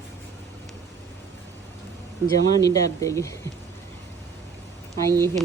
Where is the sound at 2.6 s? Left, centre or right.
Centre.